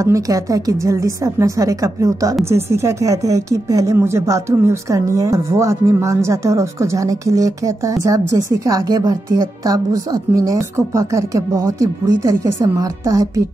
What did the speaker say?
आदमी कहता है कि जल्दी से अपना सारे कपड़े उतार। जेसिका कहते हैं कि पहले मुझे बाथरूम यूज करनी है और वो आदमी मान जाता है और उसको जाने के लिए कहता है। जब जेसिका आगे बढ़ती है तब उस आदमी ने उसको पकड़ के बहुत ही बुरी तरीके से मारता है, पीटता।